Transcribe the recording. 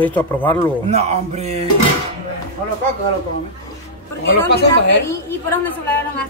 Esto a probarlo. No, hombre. Solo coco, solo come. Porque no y por eso me sobraron.